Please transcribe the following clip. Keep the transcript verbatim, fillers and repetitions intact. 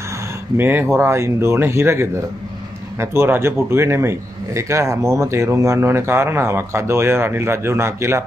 මේ හොරා ඉන්න ඕනේ හිරගෙදර. නැතුව රජ පුටුවේ නෙමෙයි. ඒක හැමෝම තේරුම් ගන්න ඕනේ කාරණාවක්. අද ඔය රනිල් රජ වුණා කියලා.